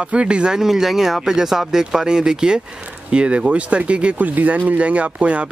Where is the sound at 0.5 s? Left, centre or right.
Centre; by 4.2 s right.